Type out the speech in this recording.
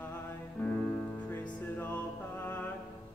I trace it all back.